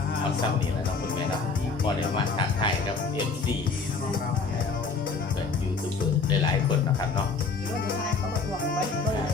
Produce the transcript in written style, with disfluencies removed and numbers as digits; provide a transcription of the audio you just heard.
เอาซ้ำนี่แหละเนาะคุณแม่เนาะพอได้มาทักทายกับ FC เพื่อนยูทูบเบอร์หลายๆคนนะครับเนาะ ลงไปทายเขาก็ทวงไปบ่